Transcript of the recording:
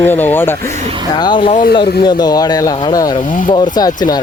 அந்த ஓடை வேறு லெவலில் இருக்குங்க அந்த ஓடையெல்லாம். ஆனால் ரொம்ப வருஷம் ஆச்சு நான்.